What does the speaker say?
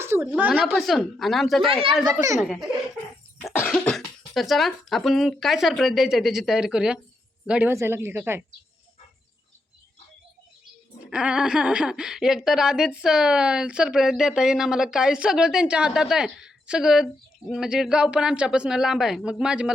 मनापासून. आणि आमचं काय काळजापासून आहे काय? तर चला, आपण काय सरप्राईज द्यायचं आहे त्याची तयारी करूया. गाडी वाजायला लागली का काय? एक तर आधीच सरप्राईज देता येईना मला काय, सगळं त्यांच्या हातात आहे सगळं, म्हणजे गाव पण आमच्यापासून लांब आहे. मग माझी मला.